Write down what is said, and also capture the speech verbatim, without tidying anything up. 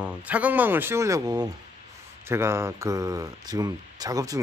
어, 차광망을 씌우려고 제가 그 지금 작업 중.